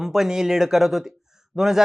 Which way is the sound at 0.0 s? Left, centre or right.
Centre.